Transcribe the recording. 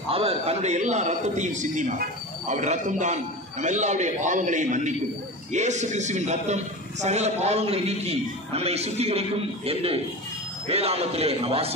அவர் தன்னுடைய எல்லா ரத்தத்தையும் சிந்தினார். அவர் ரத்தம் தான் நம்ம எல்லாருடைய பாவங்களையும் மன்னிக்கும். இயேசு கிறிஸ்துவின் ரத்தம் சகல பாவங்களை நீக்கி நம்மை சுத்திகரிக்கும் என்று வேதாகமத்திலே நாம்.